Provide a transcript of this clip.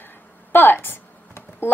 But